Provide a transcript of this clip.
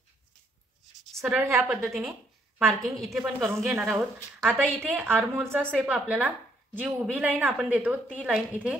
सरळ ह्या पद्धतीने मार्किंग इथे पण करून घेणार आहोत. आता इथे आर्महोलचा शेप आपल्याला जी उभी लाईन आपण देतो ती लाईन इथे.